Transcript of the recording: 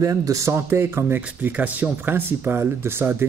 De santé comme explication principale de sa.